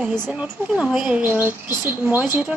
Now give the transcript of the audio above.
আহিছে, নতুনকৈ নহয়, কিছু মই যিহেতু।